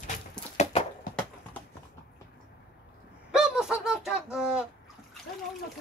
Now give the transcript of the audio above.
Ben olmasam ne yapacaksın? Sen olmasan.